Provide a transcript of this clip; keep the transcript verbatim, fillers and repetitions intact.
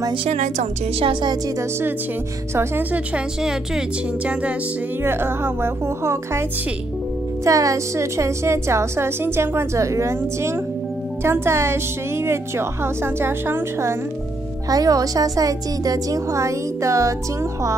我们先来总结下赛季的事情。首先是全新的剧情将在十一月二号维护后开启。再来是全新的角色新监管者愚人金将在十一月九号上架商城。还有下赛季的精华衣的精华。